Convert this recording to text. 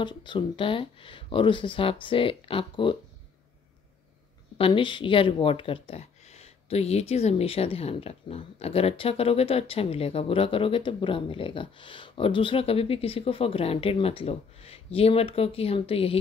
और सुनता है और उस हिसाब से आपको पनिश या रिवॉर्ड करता है। तो ये चीज़ हमेशा ध्यान रखना, अगर अच्छा करोगे तो अच्छा मिलेगा, बुरा करोगे तो बुरा मिलेगा। और दूसरा, कभी भी किसी को फॉर ग्रांटेड मत लो। ये मत कहो कि हम तो यही।